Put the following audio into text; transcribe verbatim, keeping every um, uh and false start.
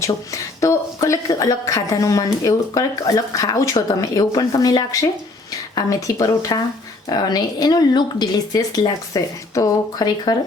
છો તો કંઈક અલગ ખાધાનું મન, એવું કંઈક અલગ ખાવ છો તમે એવું પણ તમને લાગશે. આ મેથી પરોઠા અને એનો લુક ડિલિશિયસ લાગશે તો ખરેખર.